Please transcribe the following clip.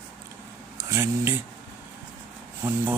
2 9.